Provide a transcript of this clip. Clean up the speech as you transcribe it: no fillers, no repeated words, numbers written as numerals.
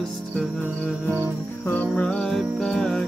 And come right back.